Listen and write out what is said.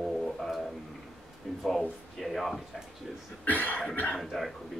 Involved PA architectures, and Derek will be